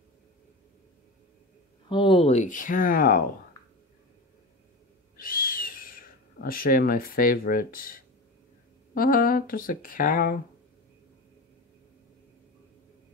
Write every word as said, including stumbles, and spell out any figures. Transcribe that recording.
Holy cow. I'll show you my favorite. What? There's a cow.